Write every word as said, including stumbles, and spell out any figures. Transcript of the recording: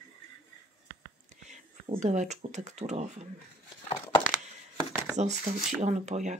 W pudełeczku tekturowym. Został Ci on po